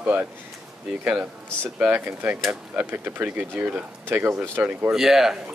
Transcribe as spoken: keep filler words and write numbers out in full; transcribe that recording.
But do you kind of sit back and think, I, I picked a pretty good year to take over the starting quarterback? Yeah.